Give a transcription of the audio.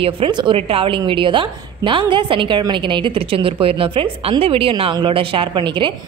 Friends, ஒரு travelling video தான். நாங்கள் சனிக்கிழமைக்கு நைட்டு திருச்செந்தூர் போயிருந்தோம் ஃப்ரெண்ட்ஸ். அந்த வீடியோ நான் உங்களோட ஷேர் பண்ணிக்கிறேன்.